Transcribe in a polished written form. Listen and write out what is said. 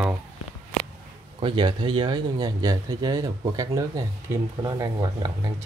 Có giờ thế giới luôn nha, giờ thế giới là của các nước nha, kim của nó đang hoạt động, đang.